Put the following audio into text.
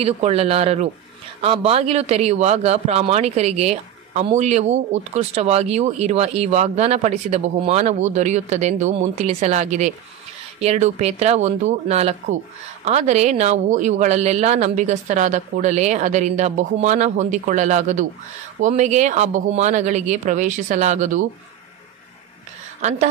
ಉಳಿದುಕೊಳ್ಳಲಾರರು. ಆ ಬಾಗಿಲು ತೆರೆಯುವಾಗ ಪ್ರಾಮಾಣಿಕರಿಗೆ ಅಮೂಲ್ಯವೂ ಉತ್ಕೃಷ್ಟವಾಗಿಯೂ ಇರುವ ಈ ವಾಗ್ದಾನಪಡಿಸಿದ ಬಹುಮಾನವು ದೊರೆಯುತ್ತದೆಂದು ಮುಂತಿಳಿಸಲಾಗಿದೆ. 2 ಪೇತ್ರ 1:4. ಆದರೆ ನಾವು ಇವುಗಳಲ್ಲೆಲ್ಲ ನಂಬಿಗಸ್ತರಾದ ಕೂಡಲೇ ಅದರಿಂದ ಬಹುಮಾನ ಹೊಂದಿಕೊಳ್ಳಲಾಗದು, ಒಮ್ಮೆಗೆ ಆ ಬಹುಮಾನಗಳಿಗೆ ಪ್ರವೇಶಿಸಲಾಗದು. ಅಂತಹ.